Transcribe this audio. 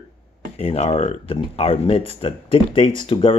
in our midst that dictates to